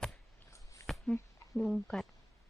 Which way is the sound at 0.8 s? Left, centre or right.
Left.